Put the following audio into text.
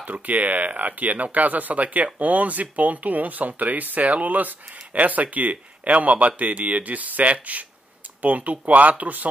Que é aqui, no caso essa daqui é 11.1, são 3 células. Essa aqui é uma bateria de 7.4, são